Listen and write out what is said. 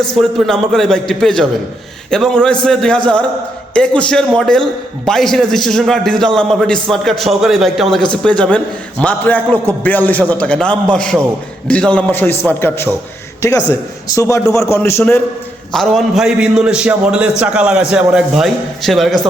Faridpur number করে এই বাইকটি পেয়ে যাবেন। এবং রয়েছে 2021-এর মডেল, 22-এর রেজিস্ট্রেশন করা, digital number plate, smart card সহকারে এই বাইকটা আমাদের কাছে পেয়ে যাবেন মাত্র 1,42,000 টাকা, নাম্বার সহ, ডিজিটাল নাম্বার সহ, স্মার্ট কার্ড সহ, ঠিক আছে? সুপার ডুপার কন্ডিশনের R15 Indonesia মডেলের চাকা লাগাইছে আমার এক ভাই, সে ভাইয়ের কাছে।